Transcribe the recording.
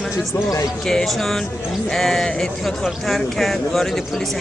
هست که ایشان اتحاد خود ترک کرد، وارد پلیس.